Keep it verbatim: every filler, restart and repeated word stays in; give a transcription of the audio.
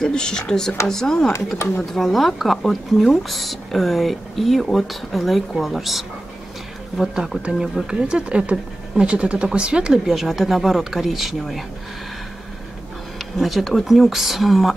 Следующее, что я заказала, это было два лака от Nuxe э, и от эл эй Colors. Вот так вот они выглядят. Это, значит, это такой светлый бежевый, а это наоборот коричневый. Значит, от Nuxe.